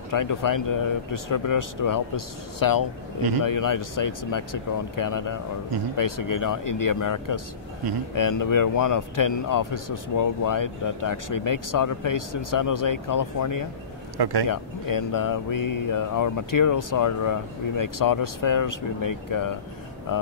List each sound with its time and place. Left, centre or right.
0.1 s speech: left
14.1 s speech: right
14.5 s speech: left